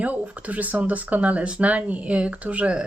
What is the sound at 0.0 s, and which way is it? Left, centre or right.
Speech, right.